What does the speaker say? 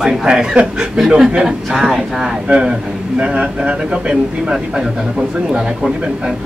เสียงแตก เป็นหนุ่มขึ้น ใช่ใช่ เออนะฮะนะฮะนั่นก็เป็นที่มาที่ไปของแต่ละคนซึ่งหลายๆคนที่เป็นแฟน